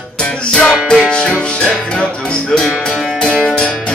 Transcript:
Za piču všechno to stojí.